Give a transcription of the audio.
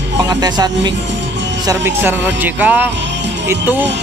Pengetesan mixer-mixer JK itu.